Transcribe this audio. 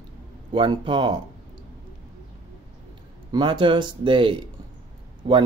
วันพ่อ Mother's Day วัน